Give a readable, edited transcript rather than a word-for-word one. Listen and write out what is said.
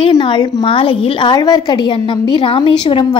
நாள் மாலையில் ஆழ்வார்க்கடியான் நம்பி ராமேஸ்வரம்.